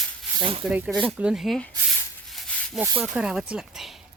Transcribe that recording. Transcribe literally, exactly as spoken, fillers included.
आता इकडे इकडे ढकलून हे मोकळं करावंच लागतंय.